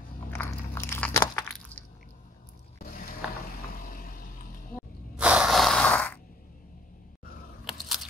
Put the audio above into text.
(no speech)